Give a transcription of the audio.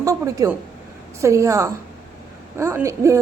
பிடிக்கும், சரியா?